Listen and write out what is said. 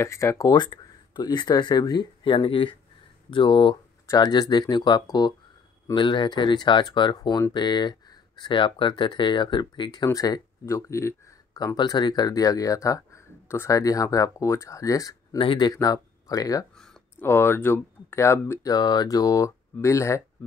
Extra cost. तो इस तरह से भी यानी कि जो चार्जेस देखने को आपको मिल रहे थे रिचार्ज पर, फ़ोन पे से आप करते थे या फिर पेटीएम से, जो कि कंपलसरी कर दिया गया था, तो शायद यहाँ पे आपको वो चार्जेस नहीं देखना पड़ेगा। और जो बिल है।